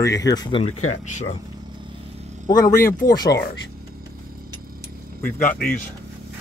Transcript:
Area here for them to catch. So we're going to reinforce ours. We've got these.